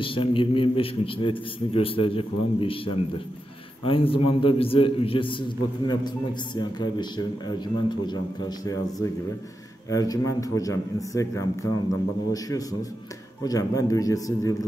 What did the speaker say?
İşlem 20-25 gün içinde etkisini gösterecek olan bir işlemdir. Aynı zamanda bize ücretsiz bakım yaptırmak isteyen kardeşlerim, Ercüment Hocam karşıda yazdığı gibi Ercüment Hocam Instagram kanalından bana ulaşıyorsunuz. Hocam ben de ücretsiz yıldız